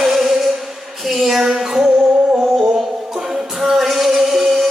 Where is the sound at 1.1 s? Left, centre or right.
Centre.